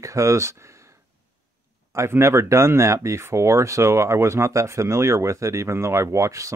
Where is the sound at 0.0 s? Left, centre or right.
Right.